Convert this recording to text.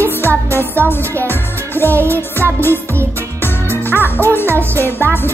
Славно солнышко греется, блестит, а у нашей бабушки.